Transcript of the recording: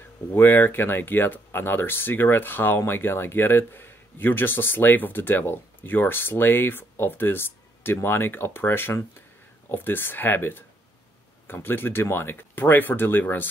Where can I get another cigarette? How am I gonna get it? You're just a slave of the devil. You're a slave of this demonic oppression, of this habit. Completely demonic. Pray for deliverance.